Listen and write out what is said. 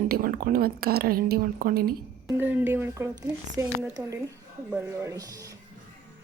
ಹಿಂಡಿ ಮಾಡ್ಕೊಂಡು ಮತ್ತು ಖಾರ ಹಿಂಡಿ ಮಾಡ್ಕೊಂಡಿನಿ. ಶೇಂಗಾ ಹಿಂಡಿ ಮಾಡ್ಕೊಳತ್ತೀನಿ. ಶೇಂಗಾ ತೊಗೊಂಡಿನಿ, ಬೆಳ್ಳುಳ್ಳಿ.